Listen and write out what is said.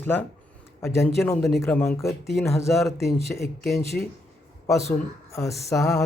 ज्यांचे नोंदणी क्रमांक 3381पासून 6.